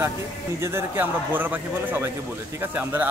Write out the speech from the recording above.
রাখি। নিজেদেরকে আমরা ভোরের পাখি বলে সবাইকে বলি, ঠিক আছে? আমাদের।